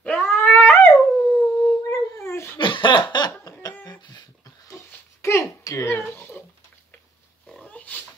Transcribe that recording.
Good girl.